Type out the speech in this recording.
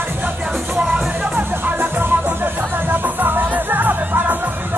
Bien suave, a la cama donde se hace, ya tú sabes. Para.